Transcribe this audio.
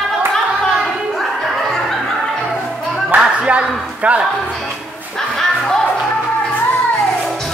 Martial Kalap.